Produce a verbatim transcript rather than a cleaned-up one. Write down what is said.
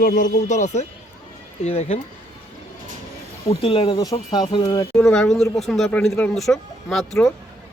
নর কবুতর আছে, এই যে দেখেন উঠতি লাইনে দর্শক, সারা লাইনের। কোনো ভাই বন্ধুর পছন্দ আপনারা নিতে পারবেন দর্শক, মাত্র।